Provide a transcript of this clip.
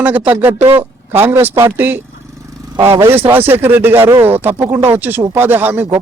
తగ్గట్టు Congress party YS Rajasekhara Reddy గారు తప్పకుండా వచ్చేసి ఉపాధి హామీ గొప్ప.